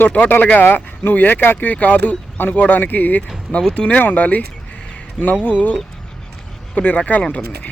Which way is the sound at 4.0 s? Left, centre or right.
Left.